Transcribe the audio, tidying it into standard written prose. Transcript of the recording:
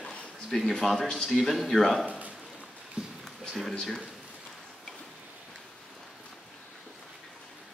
Speaking of fathers, Stephen, you're up. Stephen is here.